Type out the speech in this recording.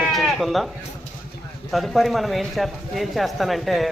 చర్చించుకుందాం. తదుపరి మనం ఏం చేస్తానంటే